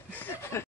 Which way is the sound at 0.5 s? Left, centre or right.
Left.